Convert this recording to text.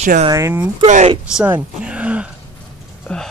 Shine bright sun.